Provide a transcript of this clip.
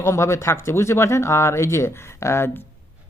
এরকমভাবে থাকছে, বুঝতে পারছেন? আর এই যে।